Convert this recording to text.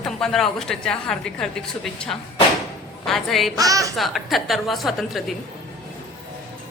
15 ऑगस्टच्या हार्दिक हार्दिक शुभेच्छा. आज आहे भारताचा 78वा स्वातंत्र्य दिन.